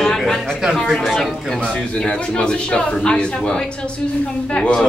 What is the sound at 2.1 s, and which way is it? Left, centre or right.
Speech, left.